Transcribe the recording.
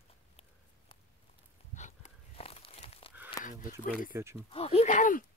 Yeah, let your brother catch him. Oh, you got him!